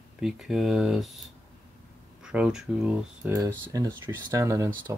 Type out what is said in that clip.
Because Pro Tools is industry standard and stuff.